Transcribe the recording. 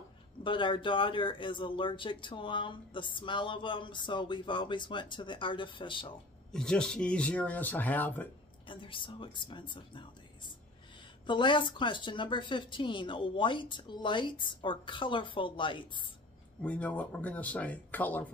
But our daughter is allergic to them, the smell of them, so we've always went to the artificial. It's just easier as a habit. And they're so expensive nowadays. The last question, number 15, white lights or colorful lights? We know what we're going to say, colorful.